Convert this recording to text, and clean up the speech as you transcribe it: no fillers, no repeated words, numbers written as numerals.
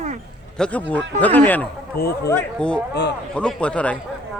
เธอคือผู้เธอคือเมียนี่ ผู้ ผู้ เออ เขาลูกเปิดเท่าไหร่